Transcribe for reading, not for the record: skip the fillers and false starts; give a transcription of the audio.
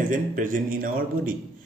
Agent present in our body.